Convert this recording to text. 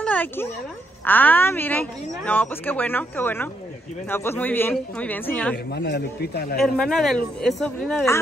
La de aquí. Ah, mire. No, pues qué bueno, qué bueno. No, pues muy bien, señora. Hermana de Lupita. Es sobrina de